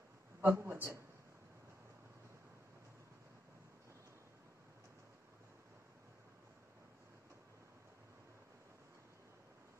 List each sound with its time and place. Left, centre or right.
0.4 s a man's voice: right